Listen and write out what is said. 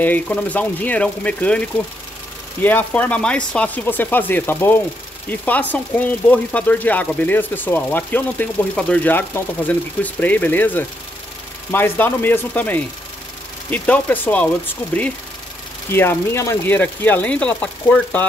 Economizar um dinheirão com o mecânico. E é a forma mais fácil de você fazer, tá bom? E façam com o borrifador de água, beleza, pessoal? Aqui eu não tenho borrifador de água, então tô fazendo aqui com spray, beleza? Mas dá no mesmo também. Então, pessoal, eu descobri que a minha mangueira aqui, além dela tá cortada,